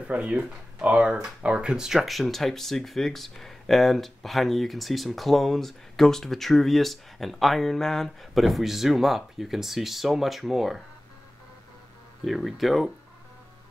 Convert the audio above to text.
In front of you are our construction type Sigfigs, and behind you you can see some clones, Ghost of Vitruvius, and Iron Man, but if we zoom up you can see so much more. Here we go.